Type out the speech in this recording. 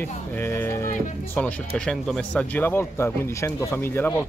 Sono circa 100 messaggi alla volta, quindi 100 famiglie alla volta.